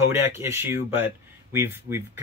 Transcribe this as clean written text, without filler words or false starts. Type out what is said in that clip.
Codec issue, but we've